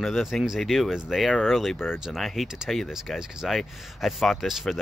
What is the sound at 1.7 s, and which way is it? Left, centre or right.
Speech, left.